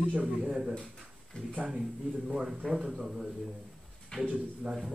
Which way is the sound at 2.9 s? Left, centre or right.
Centre.